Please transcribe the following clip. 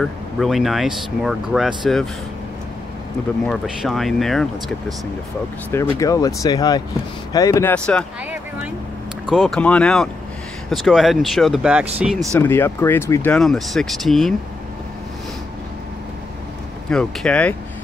Really nice, more aggressive, a little bit more of a shine there. Let's get this thing to focus. There we go. Let's say hi. Hey, Vanessa. Hi, everyone. Cool, come on out. Let's go ahead and show the back seat and some of the upgrades we've done on the 16. Okay.